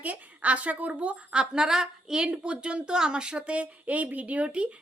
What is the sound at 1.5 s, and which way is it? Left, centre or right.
A woman's voice, centre.